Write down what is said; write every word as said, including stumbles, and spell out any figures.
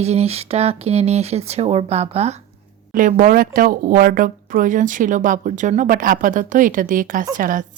এই জিনিসটা কিনে নিয়ে এসেছে ওর বাবা। বড় একটা ওয়ার্ডরোব প্রয়োজন ছিল বাবুর জন্য, বাট আপাতত এটা দিয়ে কাজ চালাচ্ছে।